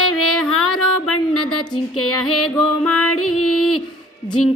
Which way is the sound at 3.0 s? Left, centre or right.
Left.